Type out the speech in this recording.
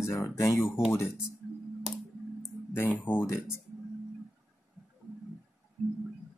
0. Then you hold it. Then you hold it.